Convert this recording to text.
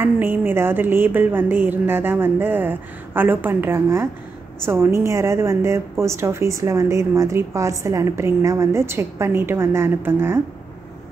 Name ஏதாவது label வந்து இருந்தால் தான் வந்து அலோவ் பண்ணுறாங்க. ஸோ நீங்கள் யாராவது வந்து போஸ்ட் ஆஃபீஸில் வந்து இது மாதிரி பார்சல் அனுப்புகிறீங்கன்னா வந்து செக் பண்ணிவிட்டு வந்து அனுப்புங்க.